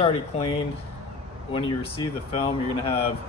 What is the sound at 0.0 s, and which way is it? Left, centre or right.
Speech, centre.